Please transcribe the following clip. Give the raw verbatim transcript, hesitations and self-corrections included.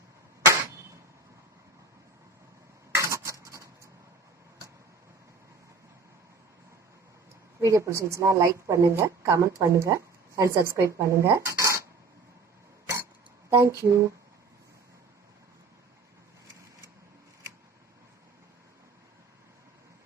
Video பிடிச்சிருந்துச்சுன்னா like பண்ணுங்கள், comment பண்ணுங்கள் அண்ட் சப்ஸ்கிரைப் பண்ணுங்கள். Thank you.